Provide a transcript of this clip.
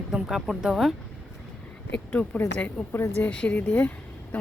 একদম কাপড় দেওয়া। একটু উপরে যাই, উপরে যে সিঁড়ি দিয়ে।